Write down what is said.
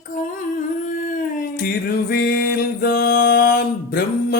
திருவேல்தான் பிரம்ம.